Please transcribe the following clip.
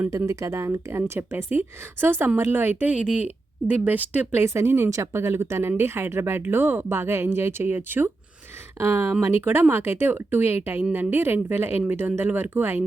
ఉంటుంది కదా అని చెప్పేసి. సో సమ్మర్లో అయితే ఇది the best place అని నేను చెప్పగలుగుతానండి. హైదరాబాద్లో బాగా ఎంజాయ్ చేయొచ్చు. మనీ కూడా మాకైతే 28 అయిందండి, 2800 వరకు అయింది.